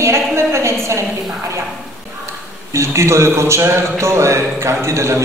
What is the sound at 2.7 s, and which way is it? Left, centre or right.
A woman's voice, right.